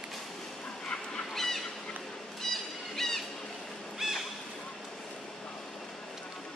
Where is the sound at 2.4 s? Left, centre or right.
Centre.